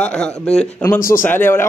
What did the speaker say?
المنصوص عليها.